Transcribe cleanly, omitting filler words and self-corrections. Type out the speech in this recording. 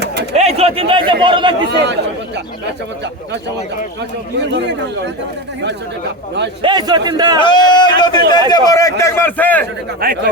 এই যতীন দা, এই যে বড় দাগ দিছে। এই যতীন দা। এই যতীন দা, এই যে বড় এক দাগ মারছে।